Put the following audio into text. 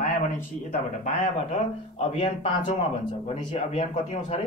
बायाँ भनेपछि यताबाट बायाँबाट अभियान पाँचौँमा भन्छ, भनेपछि अभियान कति आउँछ अरे?